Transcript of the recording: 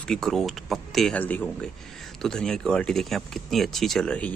उसकी ग्रोथ, पत्ते हेल्दी होंगे। तो धनिया की क्वालिटी देखें आप कितनी अच्छी चल रही है।